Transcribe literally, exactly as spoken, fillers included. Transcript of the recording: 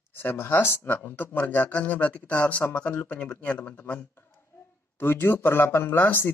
Saya bahas. Nah, untuk mengerjakannya berarti kita harus samakan dulu penyebutnya, teman-teman. tujuh per delapan belas.